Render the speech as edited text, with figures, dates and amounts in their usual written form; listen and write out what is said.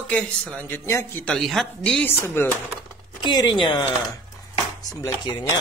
Oke, selanjutnya kita lihat di sebelah kirinya. Sebelah kirinya.